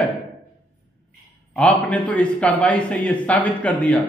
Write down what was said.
आपने तो इस कार्रवाई से यह साबित कर दिया।